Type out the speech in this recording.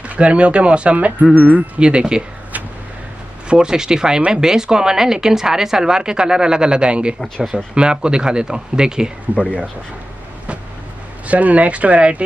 गर्मियों के मौसम में। ये देखिए 465 में बेस कॉमन है, लेकिन सारे सलवार के कलर अलग अलग आएंगे। अच्छा सर। मैं आपको दिखा देता हूँ, देखिए। बढ़िया sir. Sir next variety.